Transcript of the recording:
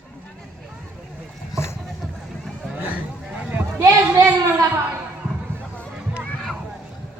બેસ બેસ મંગા પાવડિયા.